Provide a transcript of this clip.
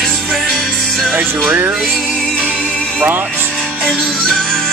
There's your rears, fronts.